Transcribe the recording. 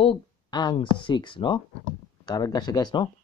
Ug ang 6, no? Karga siya guys, no?